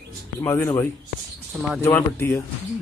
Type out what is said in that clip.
ये मादिन है भाई, जवान पट्टी है।